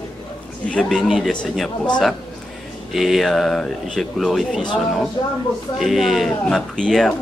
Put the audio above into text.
Je bénis le Seigneur pour ça et je glorifie son nom. Et ma prière.